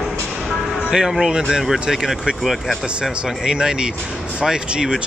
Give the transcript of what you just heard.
Hey, I'm Roland and we're taking a quick look at the Samsung A90 5G, which